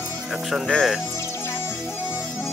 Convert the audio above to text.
Action de.